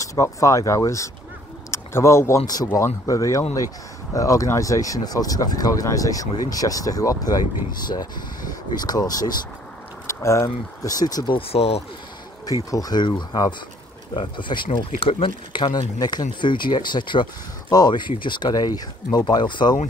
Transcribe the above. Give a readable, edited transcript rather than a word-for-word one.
About 5 hours. They're all one-to-one. We're the only organisation, a photographic organisation within Chester who operate these courses. They're suitable for people who have professional equipment, Canon, Nikon, Fuji, etc. Or if you've just got a mobile phone.